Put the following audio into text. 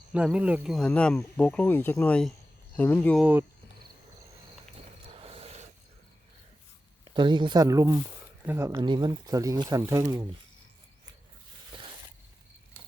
น้ำยังเลิกอยู่หาน้ำบกลงอีกจักหน่อย ให้มันอยู่ ตลิ่งสั้นลุ่มนะครับ อันนี้มันตลิ่งสั้นเทิงอยู่นี่